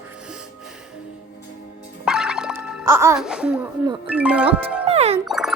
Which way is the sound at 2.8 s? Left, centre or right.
Centre.